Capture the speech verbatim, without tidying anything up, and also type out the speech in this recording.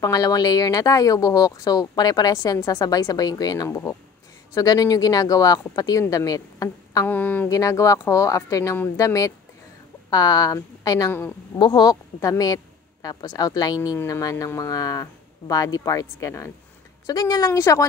Pangalawang layer na tayo, buhok. So, pare-parehas yan, sasabay-sabayin ko yan ng buhok. So, ganun yung ginagawa ko, pati yung damit. Ang, ang ginagawa ko after ng damit, uh, ay ng buhok, damit, tapos outlining naman ng mga body parts, ganun. So, ganyan lang siya kung